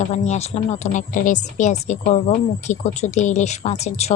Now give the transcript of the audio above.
আবার নিয়ে আসলাম নতুন একটা রেসিপি। আজকে করব মুখি কচু দিয়ে ইলিশ মাছের ঝোল।